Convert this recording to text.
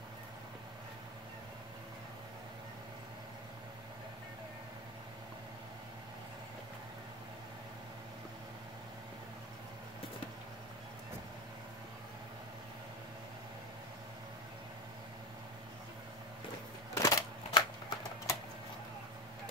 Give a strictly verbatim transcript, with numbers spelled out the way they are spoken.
(no speech)